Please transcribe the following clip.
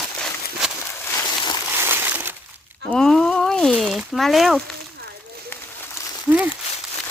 โอ้ย มาเร็ว มา